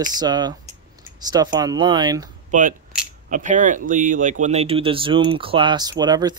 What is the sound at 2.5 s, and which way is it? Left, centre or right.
Speech, right.